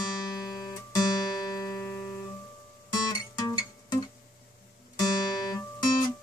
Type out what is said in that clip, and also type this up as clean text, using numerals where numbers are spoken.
(no speech)